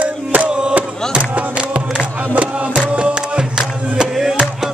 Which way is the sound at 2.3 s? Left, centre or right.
Right.